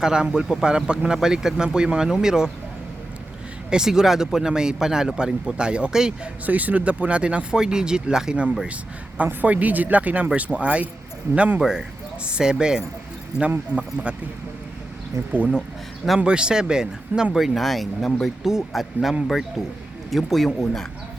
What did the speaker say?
Karambol po para pag nabaliktad man po yung mga numero, eh sigurado po na may panalo pa rin po tayo. Okay? So isunod na po natin ang 4-digit lucky numbers. Ang 4-digit lucky numbers mo ay number 7. Makati. Yung puno. Number 7, number 9, number 2, at number 2. Yun po yung una.